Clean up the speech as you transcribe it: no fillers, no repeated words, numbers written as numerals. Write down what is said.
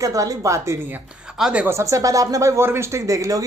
वाली बात ही नहीं है। अब देखो सबसे पहले आपने भाई वॉर स्टिक देख ली होगी।